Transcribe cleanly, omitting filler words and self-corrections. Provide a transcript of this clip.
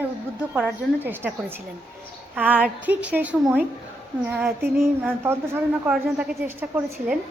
উদ্বুদ্ধ করার জন্য চেষ্টা করেছিলেন। আর ঠিক সেই সময় তিনি তন্ত্র সাধনা করার জন্য তাকে চেষ্টা করেছিলেন।